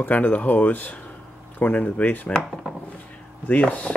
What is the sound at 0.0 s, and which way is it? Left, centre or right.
Speech, left.